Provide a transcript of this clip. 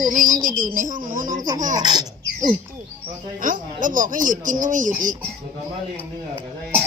ไม่งั้นจะอยู่ในห้องโน้นน้องเสื้อผ้า อุ้ย เอ้าเราบอกให้หยุดกินก็ไม่หยุดอีก แล้วก็มาเลี้ยงเนื้อก็ได้